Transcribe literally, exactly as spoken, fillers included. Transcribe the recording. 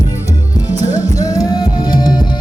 เชิญเชิญ.